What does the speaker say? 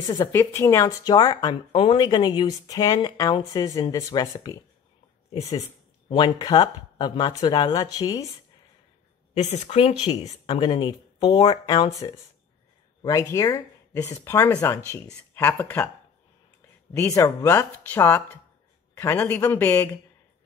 This is a 15-ounce jar. I'm only going to use 10 ounces in this recipe. This is 1 cup of mozzarella cheese. This is cream cheese. I'm going to need 4 ounces. Right here, this is Parmesan cheese, half a cup. These are rough chopped, kind of leave them big.